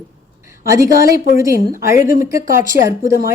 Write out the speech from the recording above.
அதிகாலை பொழுதின் அழகுமிக்க காட்சி அற்புதமாய்.